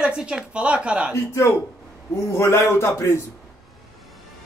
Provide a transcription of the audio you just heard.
Que você tinha que falar, caralho? Então, o Rolion tá preso.